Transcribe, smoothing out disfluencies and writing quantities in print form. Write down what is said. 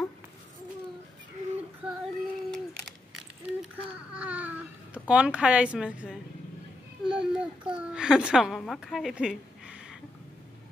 तो कौन खाया इसमें से? मम्मा का। अच्छा, मम्मा खाई थी।